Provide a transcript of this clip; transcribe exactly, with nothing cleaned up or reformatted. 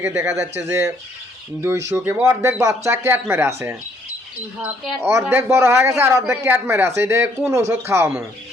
দেখা যাচ্ছে যে দুইশো কিংবা অর্ধেক বাচ্চা ক্যাট মেরে আছে, হ্যাঁ, অর্ধেক বড় হয়ে গেছে আর অর্ধেক ক্যাট মেরে আছে। এটা কোন ওষুধ খাওয়ামো?